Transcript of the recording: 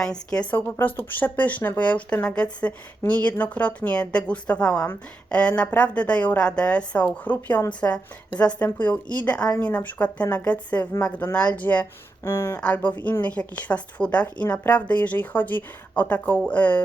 Wegańskie są po prostu przepyszne, bo ja już te nuggetsy niejednokrotnie degustowałam. Naprawdę dają radę, są chrupiące, zastępują idealnie na przykład te nuggetsy w McDonaldzie albo w innych jakichś fast foodach i naprawdę jeżeli chodzi o taką